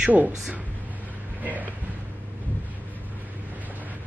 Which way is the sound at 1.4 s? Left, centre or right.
Right.